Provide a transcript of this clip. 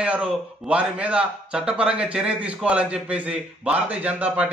అయ్యారో వారి మీద చట్టపరంగా చర్య తీసుకోవాలని చెప్పేసి భారతీయ జనతా పార్టీ.